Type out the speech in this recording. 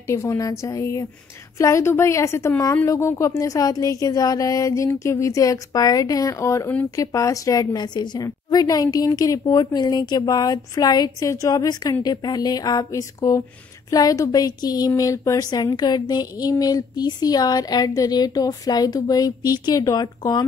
होना चाहिए। Fly Dubai ऐसे तमाम लोगों को अपने साथ लेके जा रहा है जिनके वीज़े एक्सपायर्ड हैं और उनके पास रेड मैसेज हैं। कोविड-19 की रिपोर्ट मिलने के बाद फ़्लाइट से 24 घंटे पहले आप इसको फ्लाई दुबई की ईमेल पर सेंड कर दें। Email pcr@flydubaipk.com।